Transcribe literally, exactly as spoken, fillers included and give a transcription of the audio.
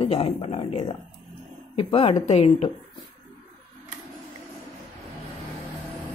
Join பண்ண வேண்டியதுதான். இப்போ அடுத்த இன்ட்டு.